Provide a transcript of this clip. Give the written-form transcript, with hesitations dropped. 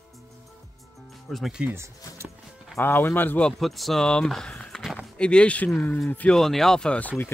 Where's my keys? We might as well put some aviation fuel in the Alpha so we can.